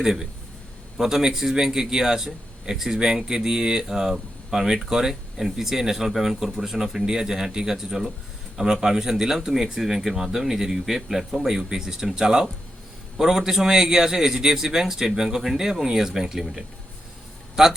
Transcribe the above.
দেবে? প্রথম axis bank এগিয়ে আসে, এক্সিস ব্যাংককে দিয়ে পারমিট করে NPCI, National Payment Corporation of India, যে হ্যাঁ ঠিক আছে চলো আমরা পারমিশন দিলাম, তুমি এক্সিস ব্যাংকের মাধ্যমে নিজের ইউপিআই প্ল্যাটফর্ম বা ইউপিআই সিস্টেম চালাও। পরবর্তী সময়ে এগিয়ে আসে HDFC bank, State Bank of India এবং yes bank limited. তার